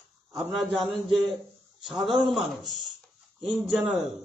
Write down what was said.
আপনারা জানেন যে সাধারণ মানুষ ইন জেনারেল।